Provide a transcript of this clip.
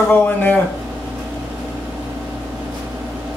Servo in there.